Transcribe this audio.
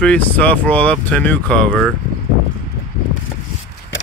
Soft roll-up tonneau cover.